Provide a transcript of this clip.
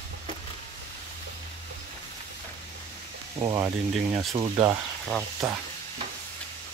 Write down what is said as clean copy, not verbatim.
Wah, dindingnya sudah rata.